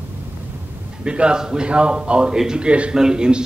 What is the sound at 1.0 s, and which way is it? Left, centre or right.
A man's voice, centre.